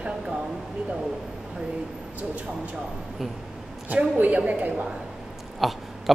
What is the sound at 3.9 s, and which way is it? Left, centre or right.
Speech, right.